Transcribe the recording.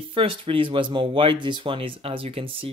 First release was more white. This one is, as you can see,